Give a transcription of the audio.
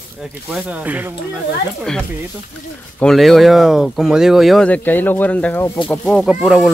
Es que cuesta hacerlo una colección, pero rapidito. Como le digo yo, como digo yo, de que ahí lo fueran dejado poco a poco, a pura voluntad.